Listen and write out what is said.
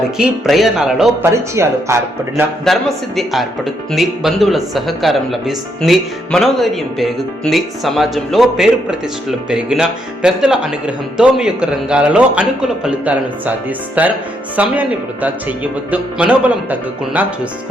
వారికి ప్రయాణాలలో పరిచయాలు ఏర్పడిన ధర్మసిద్ధి ఏర్పడుతుంది. బంధువుల సహకారం లభిస్తుంది. మనోధైర్యం పెరుగుతుంది. సమాజంలో పేరు ప్రతిష్టలు పెరిగిన పెద్దల అనుగ్రహంతో మీ యొక్క రంగాలలో అనుకూల ఫలితాలను సాధిస్తారు. సమయాన్ని వృధా చెయ్యవద్దు. మనోబలం తగ్గకుండా చూసుకో.